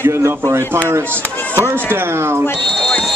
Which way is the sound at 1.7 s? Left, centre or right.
Right.